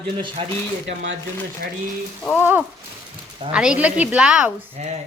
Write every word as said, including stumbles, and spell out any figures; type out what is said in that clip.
জন্য শাড়ি, এটা মার জন্য শাড়ি। ও, আর এগুলো কি ব্লাউজ? হ্যাঁ।